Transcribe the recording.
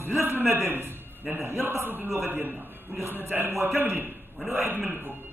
في المدارس، لأن هي الأصل ديال اللغة ديالنا واللي خصنا نتعلموها كاملين، وأنا واحد منكم.